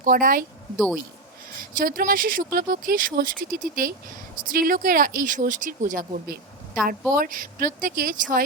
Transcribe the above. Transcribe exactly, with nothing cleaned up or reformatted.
কড়াই, দই। চৈত্র মাসের শুক্লপক্ষের ষষ্ঠী তিথিতে স্ত্রীলোকেরা এই ষষ্ঠীর পূজা করবে। তারপর প্রত্যেকে ছয়।